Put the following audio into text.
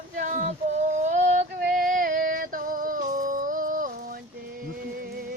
По квітоньці.